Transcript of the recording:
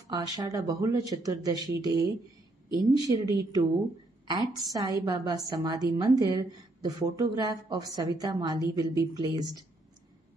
Ashada Bahula Chaturdashi day in Shirdi too, at Sai Baba Samadhi Mandir, the photograph of Savita Mali will be placed.